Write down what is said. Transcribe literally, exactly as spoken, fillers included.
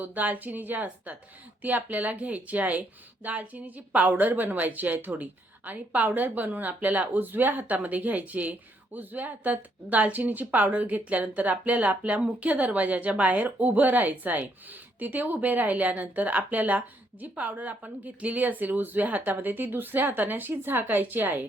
दालचिनी ज्या असतात ती आपल्याला घ्यायची आहे. दालचिनीची पावडर बनवायची आहे थोडी आणि पावडर बनवून आपल्याला उजव्या हातामध्ये घ्यायची आहे. उजव्या हातात दालचिनीची पावडर घेतल्यानंतर आपल्याला आपल्या मुख्य दरवाजाच्या बाहेर उभं राहायचं आहे. तिथे उभे राहिल्यानंतर आपल्याला जी पावडर आपण घेतलेली असेल उजव्या हातामध्ये ती दुसऱ्या हाताने अशी झाकायची आहे.